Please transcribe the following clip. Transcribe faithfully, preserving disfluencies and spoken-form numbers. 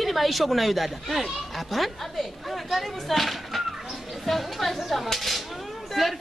Ni maisha kunayo dada. Hapana. Karibu sana.